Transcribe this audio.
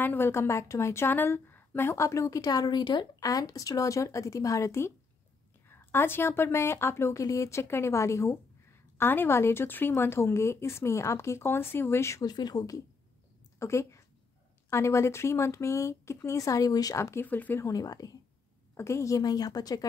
And welcome back to my channel. मैं हूं आप लोगों की tarot reader and astrologer Aditi Bharti. आज यहाँ पर मैं आप लोगों के लिए चेक करने वाली हूँ आने वाले जो 3 मंथ होंगे इसमें आपकी कौन सी विश फुलफिल होगी। ओके, आने वाले 3 मंथ में कितनी सारी विश आपकी फुलफिल होने वाले हैं। ओके, ये मैं यहाँ पर चेक।